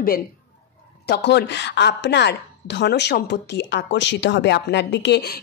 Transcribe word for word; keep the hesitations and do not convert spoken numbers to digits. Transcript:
তখন আপনার ধন সম্পত্তি আকর্ষিত হবে আপনার দিকে।